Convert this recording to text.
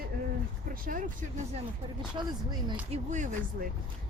Прошарок чорнозему перемішали з глиною і вивезли.